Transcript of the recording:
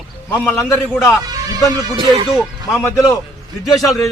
మమ్మల్ని అందరినీ కూడా ఇబ్బందులు గురి చేయొద్దు, మా మధ్యలో విద్వేషాలు.